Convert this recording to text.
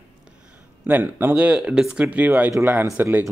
Then നമുക്ക് descriptive ആയിട്ടുള്ള ആൻസറിലേക്ക്.